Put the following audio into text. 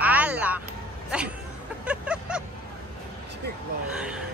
Ala.